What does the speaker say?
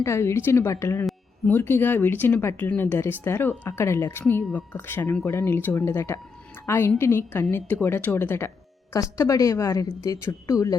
విడిచిన బట్టలను, మురికిగా విడిచిన బట్టలను ధరిస్తారో అక్కడ లక్ష్మి ఒక్క క్షణం కూడా నిలిచి ఉండదట. ఆ ఇంటిని కన్నెత్తి కూడా చూడదట. కష్టపడే వారి చుట్టూ.